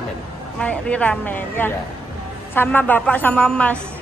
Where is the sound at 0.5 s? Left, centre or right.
Centre.